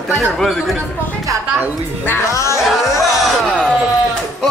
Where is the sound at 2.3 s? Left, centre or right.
Left.